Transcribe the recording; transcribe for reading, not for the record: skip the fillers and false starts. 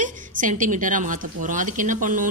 சென்டிமீட்டராக மாற்ற போகிறோம். அதுக்கு என்ன பண்ணணும்?